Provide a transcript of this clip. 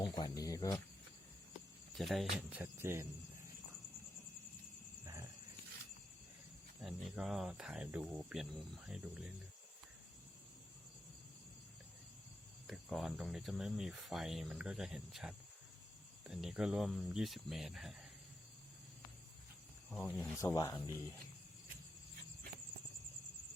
งกว่านี้ก็ จะได้เห็นชัดเจน นะฮะ อันนี้ก็ถ่ายดูเปลี่ยนมุมให้ดูเรื่อยๆ แต่ก่อนตรงนี้จะไม่มีไฟมันก็จะเห็นชัด อันนี้ก็ร่วม 20 เมตรฮะ ก็ยังสว่างดี